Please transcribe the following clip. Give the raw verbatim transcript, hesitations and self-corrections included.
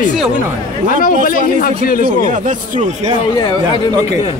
Zeal, innit? I know, but let him have zeal as well. Yeah, that's truth. Yeah. Well, yeah, yeah. Okay. Yeah.